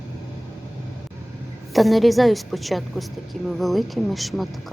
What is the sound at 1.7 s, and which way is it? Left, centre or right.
A woman's voice, centre.